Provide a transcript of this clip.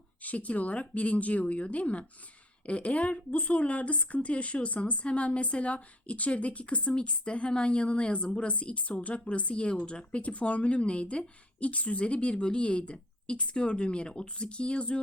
Şekil olarak birinciye uyuyor değil mi? Eğer bu sorularda sıkıntı yaşıyorsanız hemen mesela içerideki kısım x'te hemen yanına yazın. Burası x olacak, burası y olacak. Peki formülüm neydi? X üzeri 1 bölü y'ydi. X gördüğüm yere 32'yi yazıyorum.